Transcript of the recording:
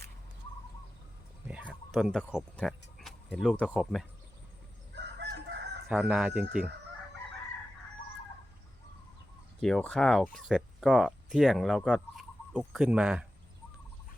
นี่ฮะต้นตะขบฮะเห็นลูกตะขบไหม ชาวนาจริง ๆ เกี่ยวข้าวเสร็จก็เที่ยงเราก็ ลุกขึ้นมา